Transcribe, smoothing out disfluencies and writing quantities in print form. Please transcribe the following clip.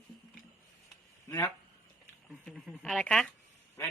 นี่ครับ อะไรคะ